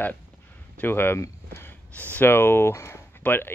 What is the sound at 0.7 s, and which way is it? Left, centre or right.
Speech, left.